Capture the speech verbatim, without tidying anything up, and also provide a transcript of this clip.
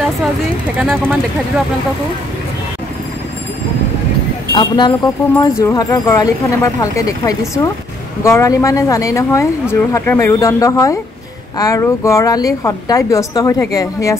আছোঁ আজি, সেইকাৰণে অকণমান দেখাই দিলোঁ আপোনালোককো। আপোনালোককো মই যোৰহাটৰ গড়আলিখন এবাৰ ভালকৈ দেখুৱাই দিছোঁ। গড়আলি মানে জানেই নহয়, যোৰহাটৰ মেৰুদণ্ড হয় আৰু গড়আলি সদায় ব্যস্ত হৈ থাকে। সেয়া।